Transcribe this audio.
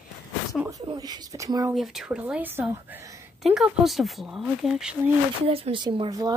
Somewhat family issues, but tomorrow we have a tour to lay, so I think I'll post a vlog, actually. If you guys want to see more vlogs.